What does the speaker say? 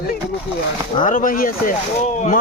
আরো বাকি আছে।